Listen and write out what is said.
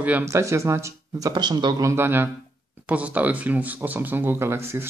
Dajcie znać. Zapraszam do oglądania pozostałych filmów o Samsungu Galaxy.